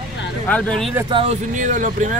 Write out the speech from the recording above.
Al venir de Estados Unidos, lo primero